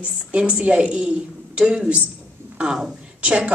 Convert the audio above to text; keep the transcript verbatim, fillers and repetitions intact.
N C A E dues uh, check.